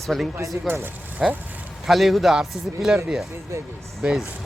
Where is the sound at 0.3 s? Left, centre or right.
Right.